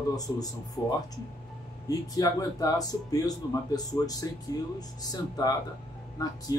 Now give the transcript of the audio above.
Uma solução forte e que aguentasse o peso de uma pessoa de 100 quilos sentada na quina.